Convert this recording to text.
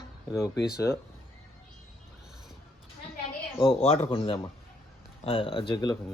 ఇది ఒక పీసు. ఓ వాటర్ కొందమ్మా, ఆ జగ్గులో కొంది.